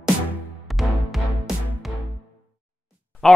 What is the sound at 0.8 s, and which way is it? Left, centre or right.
Music, centre.